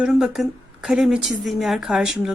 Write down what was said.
Bakın kalemle çizdiğim yer karşımda.